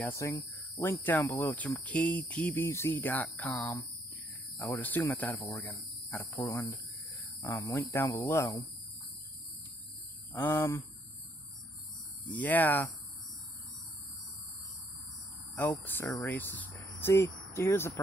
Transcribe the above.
Guessing. Link down below. It's from KTVZ.com. I would assume that's out of Oregon, out of Portland. Link down below. Yeah. Elks are racist. See, here's the